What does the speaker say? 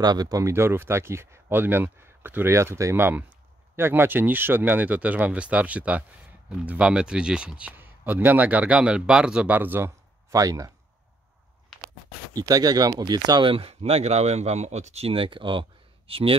Uprawy pomidorów takich odmian, które ja tutaj mam. Jak macie niższe odmiany, to też Wam wystarczy ta 2,10 m. Odmiana Gargamel bardzo, bardzo fajna. I tak jak Wam obiecałem, nagrałem Wam odcinek o śmiesznych.